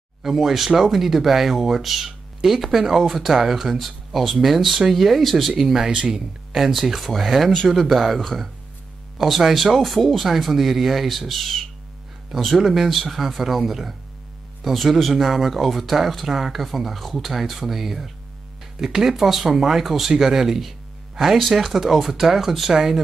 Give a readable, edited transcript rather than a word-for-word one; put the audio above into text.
Een mooie slogan die erbij hoort. Ik ben overtuigend als mensen Jezus in mij zien en zich voor Hem zullen buigen. Als wij zo vol zijn van de Heer Jezus, dan zullen mensen gaan veranderen. Dan zullen ze namelijk overtuigd raken van de goedheid van de Heer. De clip was van Michael Zigarelli. Hij zegt dat overtuigend zijn.